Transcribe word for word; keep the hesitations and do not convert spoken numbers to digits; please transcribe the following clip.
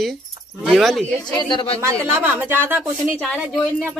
ये वाली मतलब हम ज्यादा कुछ नहीं चाह रहे, जो इनने।